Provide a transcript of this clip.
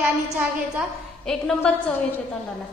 आणि चहा घ्यायचा, एक नंबर चव येते तोंडाला.